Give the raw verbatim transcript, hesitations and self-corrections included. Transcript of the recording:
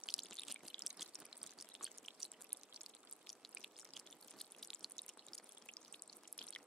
(no speech)